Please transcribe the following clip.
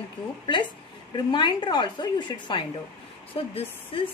cube plus remainder also you should find out. So this is